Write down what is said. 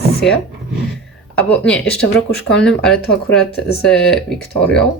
Albo nie, jeszcze w roku szkolnym, ale to akurat z Wiktorią.